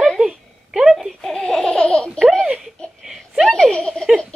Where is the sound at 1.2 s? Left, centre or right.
Centre.